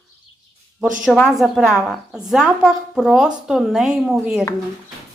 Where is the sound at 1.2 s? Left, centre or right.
Centre.